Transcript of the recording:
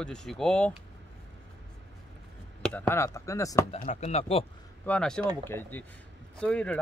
주시고 일단 하나 딱 끝났습니다. 하나 끝났고 또 하나 심어 볼게요. 이제 soil을.